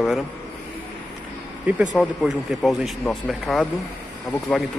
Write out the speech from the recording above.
Galera. Bem, pessoal, depois de um tempo ausente do nosso mercado, a Volkswagen